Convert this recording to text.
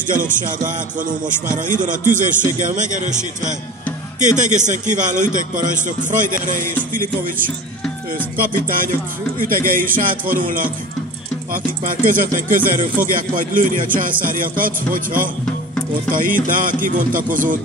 Gyalogsága átvonul most már a hídon a tüzérséggel megerősítve. Két egészen kiváló ütegparancsnok, Freudenreich és Filipovics kapitányok ütegei is átvonulnak, akik már közvetlen közelről fogják majd lőni a császáriakat, hogyha ott a hídnál kibontakozó.